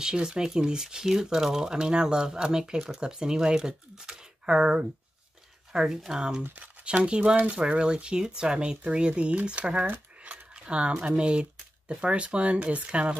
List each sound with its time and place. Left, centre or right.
0.0 s speech: centre
6.5 s speech: right
9.8 s a sound: right
11.0 s speech: right